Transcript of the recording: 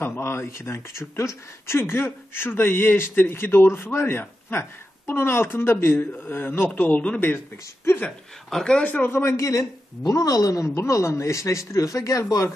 Tamam, A 2'den küçüktür. Çünkü şurada y eşittir 2 doğrusu var ya. Bunun altında bir nokta olduğunu belirtmek için. Güzel. Arkadaşlar o zaman gelin bunun alanını bunun alanını eşleştiriyorsa gel bu arkadaşlar.